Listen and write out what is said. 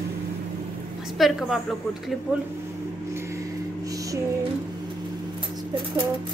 Sper că v-a plăcut clipul și sper că